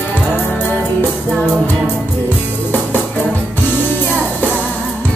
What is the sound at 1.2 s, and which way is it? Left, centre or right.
Music, centre.